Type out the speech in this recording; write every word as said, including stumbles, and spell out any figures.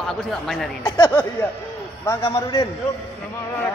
Agus nggak main hari ini. Oh iya, Bang Kamarudin.